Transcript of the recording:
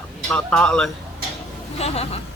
เตาะๆเลย